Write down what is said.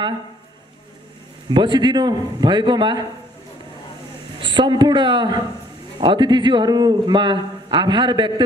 बसिदिनु भएकोमा सम्पूर्ण अतिथिज्यूहरूमा आभार व्यक्त।